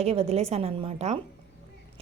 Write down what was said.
వదిలేసాను అనమాట.